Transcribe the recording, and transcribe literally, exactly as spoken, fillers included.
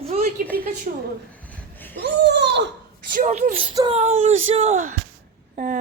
Великий Пікачу. О, що тут сталося?